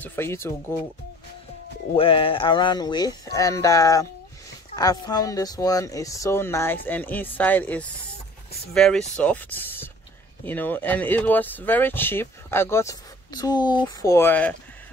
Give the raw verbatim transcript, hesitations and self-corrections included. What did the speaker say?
For you to go uh, around with. And uh, I found this one is so nice, and inside is very soft, you know, and it was very cheap. I got two for.